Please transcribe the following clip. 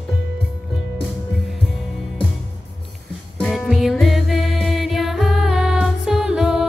Let me live in your house, O Lord.